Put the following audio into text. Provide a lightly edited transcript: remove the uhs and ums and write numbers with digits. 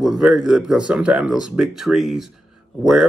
Was very good because sometimes those big trees, wherever.